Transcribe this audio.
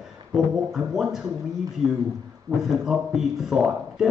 But I want to leave you with an upbeat thought.